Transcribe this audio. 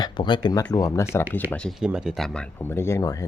ผมให้เป็นมัดรวมนะสำหรับพี่สมาชิกที่มาติดตามใหม่ผมไม่ได้แยกหน่อยให้